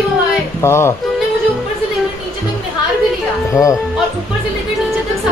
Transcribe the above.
हाँ, तुमने मुझे ऊपर से लेकर नीचे तक निहार भी लिया। हाँ, और ऊपर से लेकर नीचे तक।